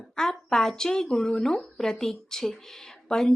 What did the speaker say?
આ પાંચેય ગુણોનું પ્રતીક છે.